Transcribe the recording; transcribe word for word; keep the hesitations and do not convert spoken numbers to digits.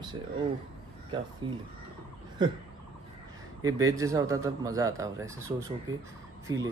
से। ओह क्या फील है। ये बेड जैसा होता तब मज़ा आता और ऐसे सो सो के फील।